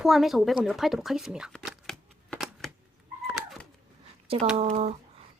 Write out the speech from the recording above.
포함해서 500원으로 팔도록 하겠습니다. 제가.